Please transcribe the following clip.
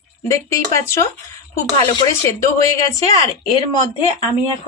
দেখতেই পাচ্ছ খুব ভালো করে সেদ্ধ হয়ে গেছে। আর এর মধ্যে আমি এখন